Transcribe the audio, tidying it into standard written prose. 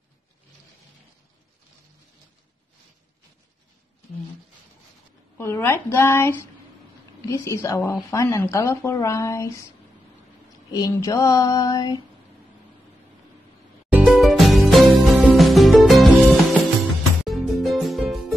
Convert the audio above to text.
Alright guys, this is our fun and colorful rice. Enjoy!